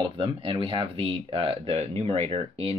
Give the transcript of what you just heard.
All of them, and we have the numerator in